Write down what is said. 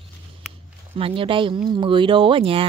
Mà nhiêu đây cũng 10 đô ở nhà.